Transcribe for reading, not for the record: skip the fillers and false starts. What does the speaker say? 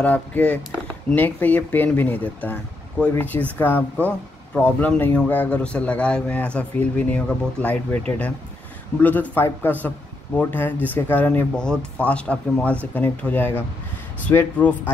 आपके नेक पे ये पेन भी नहीं देता है, कोई भी चीज़ का आपको प्रॉब्लम नहीं होगा अगर उसे लगाए हुए हैं, ऐसा फील भी नहीं होगा। बहुत लाइट वेटेड है। ब्लूटूथ 5 का सपोर्ट है, जिसके कारण ये बहुत फास्ट आपके मोबाइल से कनेक्ट हो जाएगा। Sweat proof.